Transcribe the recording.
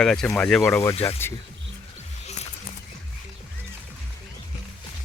গাছের মাঝে বরাবর যাচ্ছি।